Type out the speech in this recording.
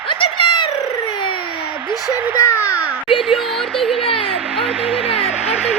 Arda Güler dışarıda. Geliyor Arda Güler. Arda Güler. Arda.